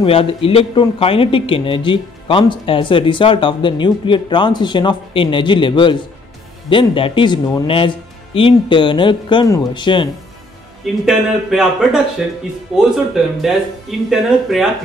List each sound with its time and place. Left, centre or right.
0.0 s a man's voice: centre
11.1 s speech: centre